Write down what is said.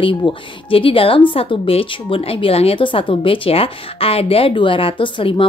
Jadi dalam satu batch, Bun Ai bilangnya itu satu batch ya, ada 250